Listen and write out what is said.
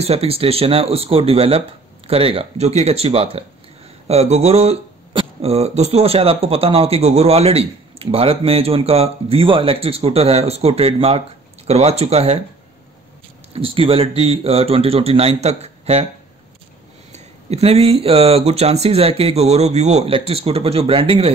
Swapping station है उसको develop करेगा, जो कि एक अच्छी बात है। गोगोरो दोस्तों, शायद आपको पता ना हो कि गोगोरो ऑलरेडी भारत में जो उनका वीवा इलेक्ट्रिक स्कूटर है उसको ट्रेडमार्क करवा चुका है, जिसकी वैलिडिटी 2029 तक है। इतने भी गुड चांसेस है कि Gogoro Vivo electric scooter पर जो ब्रांडिंग रहे।